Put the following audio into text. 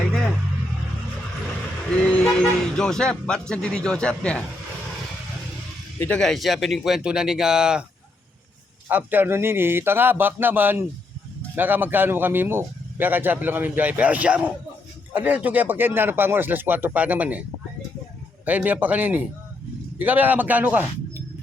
Ini. I Joseph, ba't siya ni Joseph ne? Ita guys, ya pin ing kwentu na ning afternoon ini, itang abak naman, mekamagkanu kami mu. Mekachapil kami biyahe. Pero siya mu. Ano ito kaya pagkaya nanu pang oras, alas 4 pa naman e. Kaya niya pa kanini. Ika, mekamagkanu ka?